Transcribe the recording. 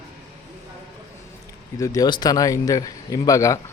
ಇದು ದೇವಸ್ಥಾನ ಹಿಂದೆ ಹಿಂಭಾಗ.